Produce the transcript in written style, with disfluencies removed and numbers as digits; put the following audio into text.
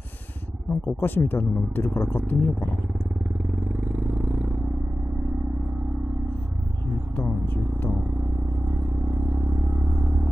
なんかお菓子みたいなの売ってるから買ってみようかな。牛タン、牛タン。